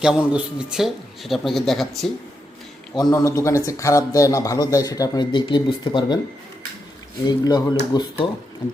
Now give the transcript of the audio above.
কেমন গোস্ত দিচ্ছে সেটা আপনাকে দেখাচ্ছি। অন্য অন্য দোকানে চেয়ে খারাপ দেয় না ভালো দেয় সেটা আপনারা দেখলেই বুঝতে পারবেন। এইগুলো হলো গোস্ত। আমি